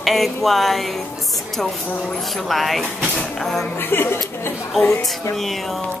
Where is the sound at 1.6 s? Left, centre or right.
Centre.